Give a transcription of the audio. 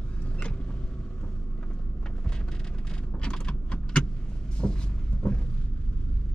(no speech)